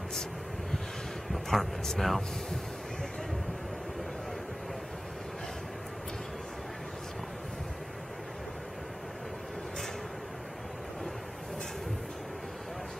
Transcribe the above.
It's apartments now.